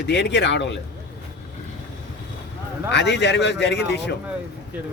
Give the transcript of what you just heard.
దేనికి రావడం లేదు. అది జరిగింది విషయం.